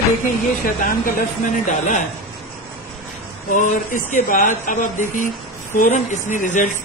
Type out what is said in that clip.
देखें, ये शैतान का लफ्ज़ मैंने डाला है और इसके बाद अब आप देखें फौरन इसने रिजल्ट।